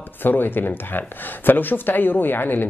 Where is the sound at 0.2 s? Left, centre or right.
Left.